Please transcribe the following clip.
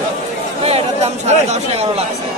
এটার দাম 10.5-11 লাখ।